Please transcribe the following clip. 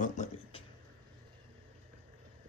Let me.